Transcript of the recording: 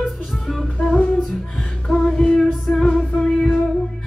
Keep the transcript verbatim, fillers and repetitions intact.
Push through clouds, you can't hear a sound from you.